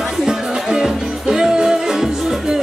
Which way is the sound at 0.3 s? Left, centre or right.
Centre.